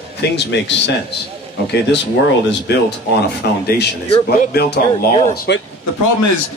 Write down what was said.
Things make sense. Okay, this world is built on a foundation. It's built on laws. But the problem is,